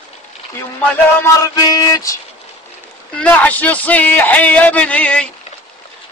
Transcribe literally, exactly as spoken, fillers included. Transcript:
يما لا مر بيك نعش صيحي يا ابني.